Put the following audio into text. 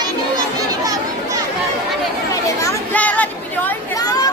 Ya elah di videoin.